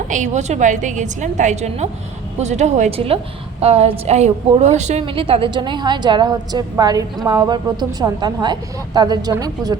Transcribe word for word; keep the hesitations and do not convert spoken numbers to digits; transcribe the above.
এই বছর বাড়িতে গেছিলাম, তাই জন্য পুজোটা হয়েছিল। যাই হোক, পড়ুয়া অষ্টমী মেনলি তাদের জন্যই হয় যারা হচ্ছে বাড়ির মা বাবার প্রথম সন্তান হয়, তাদের জন্যই পুজো।